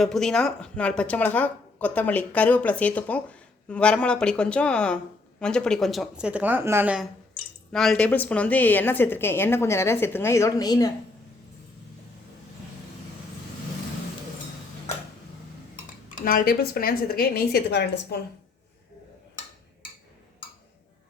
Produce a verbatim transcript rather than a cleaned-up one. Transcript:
புதினா, நாலு பச்சை மிளகா, கொத்தமல்லி, கருவேப்பிலை சேர்த்துப்போம். வரமிளகா பொடி கொஞ்சம், மஞ்சள் பொடி கொஞ்சம் சேர்த்துக்கலாம். நான் நாலு டேபிள் ஸ்பூன் வந்து எண்ணெய் சேர்த்துருக்கேன். எண்ணெய் கொஞ்சம் நிறையா சேர்த்துங்க. இதோட நெய் நாலு டேபிள் ஸ்பூன் எண்ணெய் சேர்த்துருக்கேன். நெய் சேர்த்துக்கலாம் ரெண்டு ஸ்பூன்.